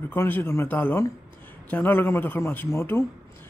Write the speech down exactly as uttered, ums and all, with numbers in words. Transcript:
Απεικόνιση των μετάλλων και ανάλογα με το χρωματισμό του.